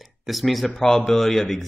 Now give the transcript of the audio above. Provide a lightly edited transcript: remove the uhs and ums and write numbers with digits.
This means the probability of